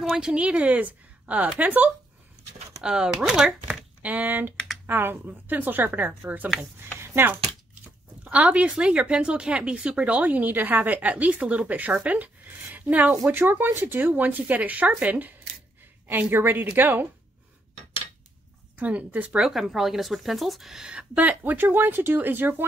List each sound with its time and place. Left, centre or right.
0.1 s speech: centre; by 1.9 s right
2.8 s speech: centre
4.0 s speech: right
4.8 s speech: right
7.0 s a sound: right
8.2 s speech: right
16.2 s speech: right
18.8 s speech: right
19.4 s speech: centre
21.1 s speech: right